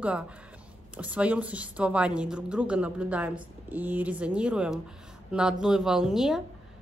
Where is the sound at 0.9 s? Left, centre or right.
Centre.